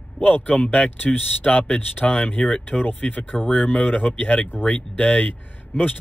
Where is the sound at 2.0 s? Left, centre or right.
Left.